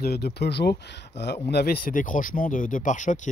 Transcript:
De Peugeot, on avait ces décrochements de pare-choc qui